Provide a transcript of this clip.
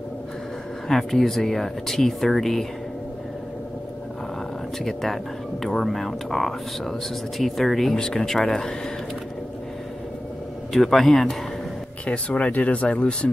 I have to use a T30 to get that door mount off. So this is the T30. I'm just going to try to do it by hand. Okay, so what I did is I loosened